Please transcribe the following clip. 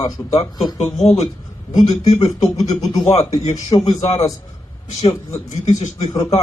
Нашу, так? Тобто молодь буде тими, хто буде будувати. І якщо ми зараз ще в 2000-х роках.